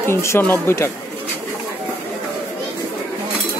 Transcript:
390 টাকা।